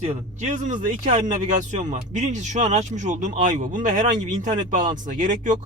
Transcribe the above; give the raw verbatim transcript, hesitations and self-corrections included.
Cihazımızda iki ayrı navigasyon var. Birincisi şu an açmış olduğum iGo. Bunda herhangi bir internet bağlantısına gerek yok.